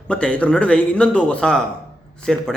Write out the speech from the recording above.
ಮತ್ತು ಇದರ ನಡುವೆ ಇನ್ನೊಂದು ಹೊಸ ಸೇರ್ಪಡೆ.